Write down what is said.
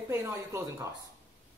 Paying all your closing costs.